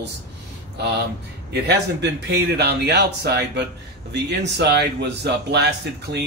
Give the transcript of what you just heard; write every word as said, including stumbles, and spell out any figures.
Um, it hasn't been painted on the outside, but the inside was uh, blasted clean.